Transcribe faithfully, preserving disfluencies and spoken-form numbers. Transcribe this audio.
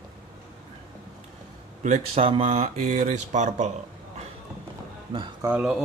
Black sama iris purple. Nah, kalau